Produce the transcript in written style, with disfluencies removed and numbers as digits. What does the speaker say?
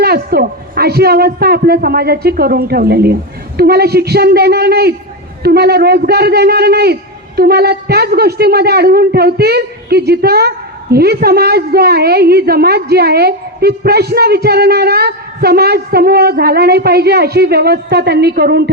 असतो, अशी अवस्था आपल्या समाजाची करून ठेवलेली आहे. तुम्हाला शिक्षण देणार नाहीत, तुम्हाला रोजगार देणार नाहीत, तुम्हाला त्याच गोष्टीमध्ये अडवून ठेवतील की जिथं ही समाज जो आहे, ही जमात जी आहे, ती प्रश्न विचारणारा समाज समूह झाला नाही पाहिजे, अशी व्यवस्था त्यांनी करून.